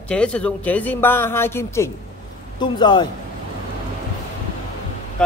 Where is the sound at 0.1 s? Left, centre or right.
Centre.